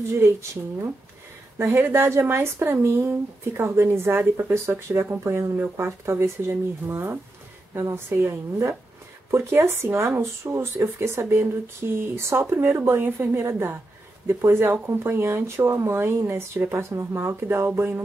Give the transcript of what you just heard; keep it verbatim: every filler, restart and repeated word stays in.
Direitinho. Na realidade, é mais pra mim ficar organizada e pra pessoa que estiver acompanhando no meu quarto, que talvez seja minha irmã, eu não sei ainda. Porque assim, lá no SUS, eu fiquei sabendo que só o primeiro banho a enfermeira dá. Depois é o acompanhante ou a mãe, né, se tiver parto normal, que dá o banho no